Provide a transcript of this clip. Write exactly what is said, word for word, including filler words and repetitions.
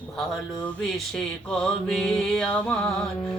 ভালোবেসে কবে আমার।